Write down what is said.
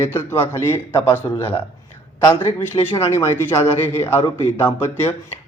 नेतृत्वाखाली तपास सुरू झाला. तांत्रिक विश्लेषण आणि माहितीच्या आधारे हे आरोपी दाम्पत्य.